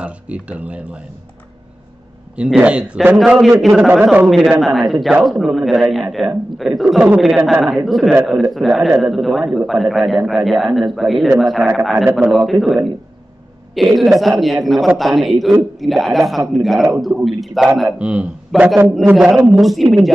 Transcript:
Anarki dan lain-lain. Intinya itu. Dan kalau kita tahu soal pemilikan tanah itu jauh sebelum negara ini ada, itu kepemilikan tanah itu sudah ada, dan terutama juga pada kerajaan-kerajaan dan sebagainya dan masyarakat adat pada waktu itu kan. Ya itu dasarnya kenapa tanah itu tidak ada hak negara untuk memiliki tanah. Bahkan negara mesti menjaga.